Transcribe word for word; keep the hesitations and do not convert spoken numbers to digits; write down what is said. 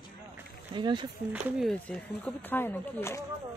এখানে সব ফুলকপি হয়েছে, ফুলকপি খায় নাকি?